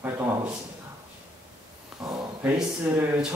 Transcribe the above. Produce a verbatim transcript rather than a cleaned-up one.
활동하고 있습니다. 어, 베이스를